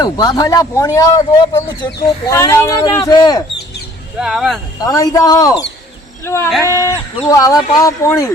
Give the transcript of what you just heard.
ઉભા થયેલા, પોણી આવે તો પેલું જેટલું પોણી આવે છે. આવે. તણાઈ જાહો. પેલું આવે. પેલું આવે પાવ પોણી.